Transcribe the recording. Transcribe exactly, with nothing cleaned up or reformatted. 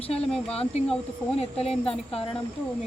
నిమిషాలు మేము వామిటింగ్ అవుతూ ఫోన్ ఎత్తలేని దాని కారణంతో.